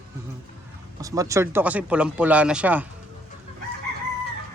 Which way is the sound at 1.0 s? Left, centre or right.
Centre.